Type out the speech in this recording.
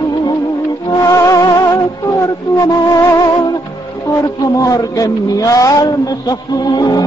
Ay, por tu amor que en mi alma es azul.